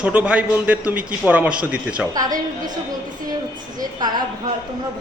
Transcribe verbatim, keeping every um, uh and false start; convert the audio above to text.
ছোট ভাই বোনদের তুমি কি পরামর্শ দিতে চাও? তাদের উদ্দেশ্যে বলতেছি হচ্ছে যে তারা ভয়, তোমরা।